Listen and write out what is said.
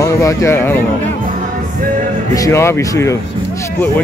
About that, I don't know. Because, you know, obviously the split window.